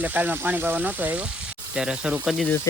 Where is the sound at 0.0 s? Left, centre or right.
Centre.